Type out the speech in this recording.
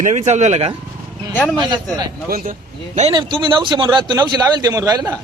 नवीन चालू झालं का? कोणतं? नाही नाही, तुम्ही 900 म्हणून राहिला, तू 900 लावेल ते म्हणून राहिले ना.